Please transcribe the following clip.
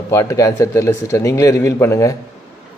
பாட்டுக்கு ஆன்சர் தெரியல சிஸ்டர், நீங்களே ரிவீல் பண்ணுங்க.